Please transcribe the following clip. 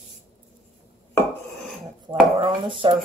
Got flour on the surface.